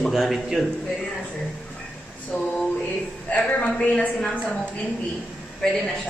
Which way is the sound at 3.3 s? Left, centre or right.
Left.